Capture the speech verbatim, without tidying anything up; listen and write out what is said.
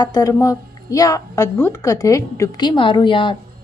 तर मग या अद्भुत कथेत डुबकी मारूयात.